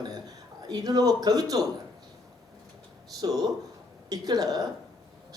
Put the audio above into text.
ఇందులో ఒక కవిత్వం ఉన్నాడు. సో ఇక్కడ.